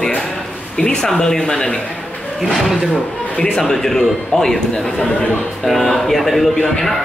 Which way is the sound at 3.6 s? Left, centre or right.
Centre.